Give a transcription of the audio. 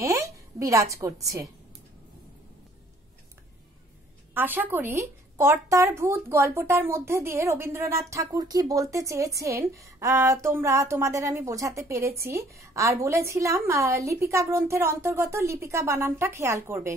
বিরাজ করছে। আশা করি কর্তার ভূত গল্পটার মধ্যে দিয়ে রবীন্দ্রনাথ ঠাকুর কি বলতে চেয়েছেন তোমাদের আমি বোঝাতে পেরেছি। আর বলেছিলাম লিপিকা গ্রন্থের অন্তর্গত লিপিকা বানানটা খেয়াল করবে।